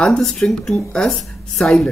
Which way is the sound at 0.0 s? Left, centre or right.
Centre.